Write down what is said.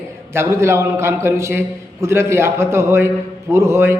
જાગૃતિ લાવવાનું કામ કર્યું છે. કુદરતી આફતો હોય, પૂર હોય.